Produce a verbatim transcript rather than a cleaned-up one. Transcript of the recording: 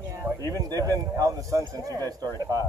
Even they've been out in the sun since you guys started class.